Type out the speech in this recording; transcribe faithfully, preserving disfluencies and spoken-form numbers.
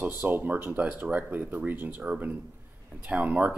Sold merchandise directly at the region's urban and town markets.